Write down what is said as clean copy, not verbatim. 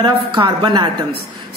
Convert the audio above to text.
Of carbon atoms.